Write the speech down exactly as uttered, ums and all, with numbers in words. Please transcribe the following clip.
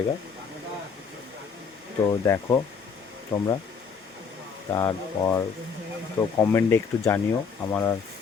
তো দেখো তোমরা, তারপর তো কমেন্টে একটু জানিও আমার। আর।